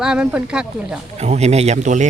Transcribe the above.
ว่ามันเพิ่นคักอยู่แล้ว เอาให้แม่ย้ำตัวเลข